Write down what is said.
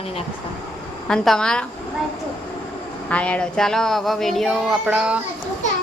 નાખશો. અને તમારો? હા, હેડો, ચાલો, હવે વિડીયો આપણો.